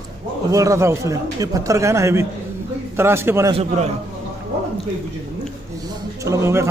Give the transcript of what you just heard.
वो बोल रहा था उसने, ये पत्थर का है ना, हैवी तराश के बने उसे पूरा है। चलो हो गया।